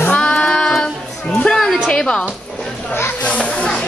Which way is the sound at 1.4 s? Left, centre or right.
Centre.